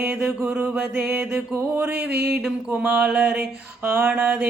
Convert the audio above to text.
குருவதேது கூறிவிடும் குமாலரே. ஆனதே.